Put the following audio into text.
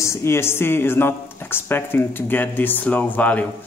ESC is not expecting to get this low value.